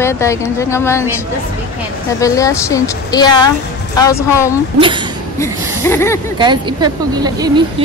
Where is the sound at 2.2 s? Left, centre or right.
Centre.